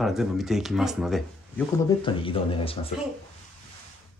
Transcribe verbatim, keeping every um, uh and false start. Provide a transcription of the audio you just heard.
から全部見ていきますので、横のベッドに移動お願いします。はい。